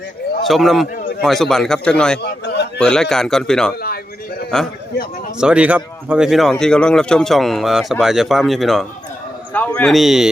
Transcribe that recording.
ชมน้ำห้อยสุบรรณครับจักหน่อย เปิดรายการก่อนพี่น้อง อะ สวัสดีครับพ่อแม่พี่น้องที่กำลังรับชมช่องสบายใจฟาร์มอยู่พี่น้อง มื้อนี้